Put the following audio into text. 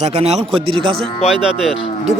টাকা না এখন খদ্দের কাছে। কয় দাঁতের? দু।